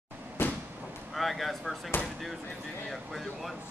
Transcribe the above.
All right, guys, first thing we're gonna do is we're gonna do the Quaalude 1.